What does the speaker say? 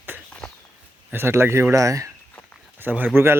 या साईडला घेवडा आहे. असा भरपूर काय.